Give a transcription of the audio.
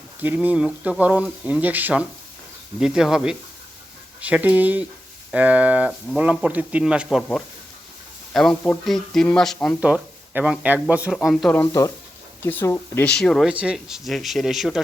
কৃমি মুক্তকরণ ইঞ্জেকশন দিতে হবে। সেটি বললাম প্রতি 3 মাস পর পর এবং প্রতি 3 মাস অন্তর এবং 1 বছর অন্তর অন্তর কিছু রেশিও রয়েছে, যে সে রেশিওটা।